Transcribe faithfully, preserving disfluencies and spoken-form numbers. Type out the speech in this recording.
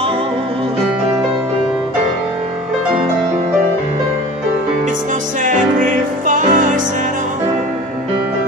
It's no sacrifice at all.